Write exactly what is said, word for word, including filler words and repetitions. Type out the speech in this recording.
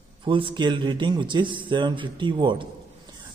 Full scale rating, which is seven fifty watts.